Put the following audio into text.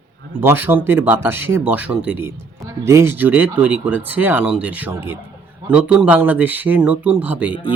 বসন্তের বাতাসে বসন্তের ঈদ দেশ জুড়ে তৈরি করেছে আনন্দের সঙ্গীত। নতুন বাংলাদেশে নতুনভাবে।